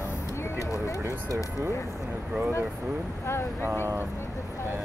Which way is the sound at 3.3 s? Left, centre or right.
Left.